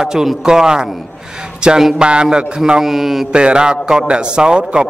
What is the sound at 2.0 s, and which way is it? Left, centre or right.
A man's voice, centre.